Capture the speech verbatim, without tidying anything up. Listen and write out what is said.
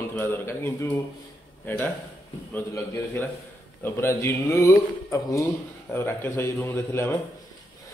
ଥିବା ଦରକାର, କିନ୍ତୁ ଏଇଟା ବହୁତ ଲକ୍ଜରୀ ଥିଲା। ତ ପୁରା ଜିଲୁ ଆଉ ମୁଁ ଆଉ ରାକେଶ ଭାଇ ରୁମ୍ରେ ଥିଲେ ଆମେ।